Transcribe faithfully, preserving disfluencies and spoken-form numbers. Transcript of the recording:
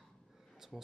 It's almost